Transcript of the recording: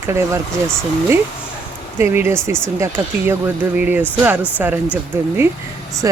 ఇక్కడే వర్క్ చేస్తుంది. అయితే వీడియోస్ తీస్తుంటే అక్క తీయకూడదు వీడియోస్, అరుస్తారని చెప్తుంది. సో.